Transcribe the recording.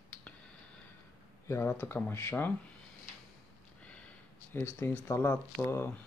Ea arată cam așa. Este instalat pe